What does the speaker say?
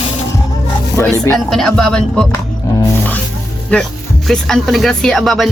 Jollibee? Chris Anthony Ababan po. Chris Anthony Garcia Ababan.